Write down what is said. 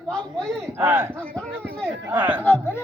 போய் நான். பெரிய.